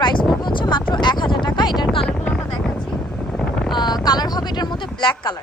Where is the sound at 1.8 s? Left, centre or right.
Centre.